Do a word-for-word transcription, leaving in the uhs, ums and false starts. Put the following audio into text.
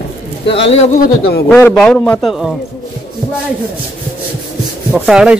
খালি আবু কত দাম? ওর বাউর মাথা, ও। একটা আড়াইশো।